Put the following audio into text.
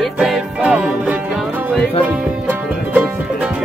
If they fall, they've gone away.